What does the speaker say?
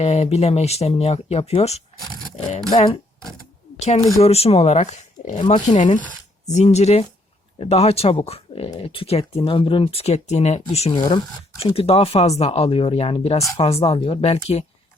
Bileme işlemini yapıyor. Ben kendi görüşüm olarak makinenin zinciri daha çabuk tükettiğini, ömrünü tükettiğini düşünüyorum. Çünkü daha fazla alıyor, yani biraz fazla alıyor. Belki.